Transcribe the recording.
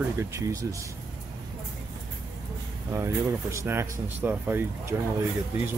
Pretty good cheeses. You're looking for snacks and stuff. I generally get these.